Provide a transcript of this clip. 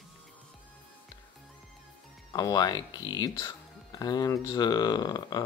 Like it. And